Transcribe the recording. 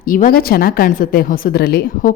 ಇವಾಗ ಚೆನ್ನಾಗಿ ಕಾಣಿಸುತ್ತೆ ಹೊಸದ್ರಲ್ಲಿ.